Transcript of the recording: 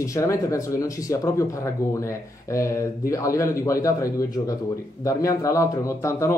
Sinceramente penso che non ci sia proprio paragone a livello di qualità tra i due giocatori. Darmian tra l'altro è un 89,